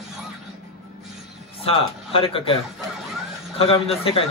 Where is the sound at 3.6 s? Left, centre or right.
Centre.